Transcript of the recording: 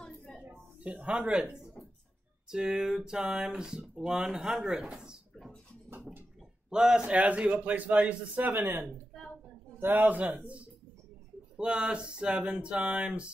Hundredths. 2 times 1 hundredths. Plus, Azzy, what place value is the 7 in? Thousandths. Plus 7 times